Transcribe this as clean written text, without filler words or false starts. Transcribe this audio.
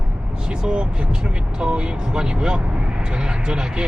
시속 100km인 구간이고요. 저는 안전하게.